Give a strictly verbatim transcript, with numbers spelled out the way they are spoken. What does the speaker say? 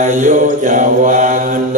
ยุจวัน